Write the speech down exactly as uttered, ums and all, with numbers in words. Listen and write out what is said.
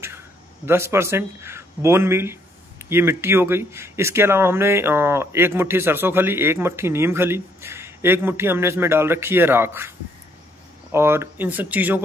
दस percent bone meal, ये मिट्टी हो गई। इसके अलावा हमने एक मुट्ठी सरसों खली, एक मुट्ठी नीम खली, एक मुट्ठी हमने इसमें डाल रखी है राख, और इन सब चीज़ों को।